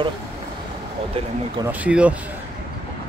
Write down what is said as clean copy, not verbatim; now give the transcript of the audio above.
Hoteles muy conocidos.